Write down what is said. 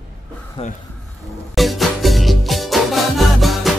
はい。